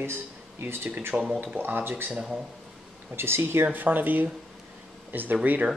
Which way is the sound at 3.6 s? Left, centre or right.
Right.